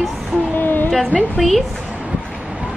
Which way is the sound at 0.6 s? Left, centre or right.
Left.